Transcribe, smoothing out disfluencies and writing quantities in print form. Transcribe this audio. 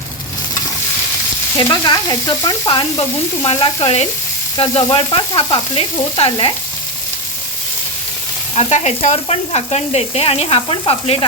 हे बघा, ह्याचं पण पान बघून तुम्हाला कळेल का जवळपास हा पापलेट होत आलाय. आता ह्याच्यावर पण झाकण देते आणि हा पण पापलेट.